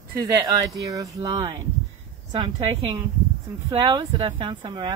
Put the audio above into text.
To that idea of line. So I'm taking some flowers that I found somewhere.